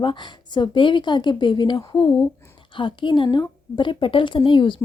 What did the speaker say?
So ಬೇವಿಗಾಗಿ ಬೇವಿನ ಹೂವು ಹಾಕಿ ನಾನು ಬರೀ ಪೆಟಲ್ಸನ್ನು ಯೂಸ್.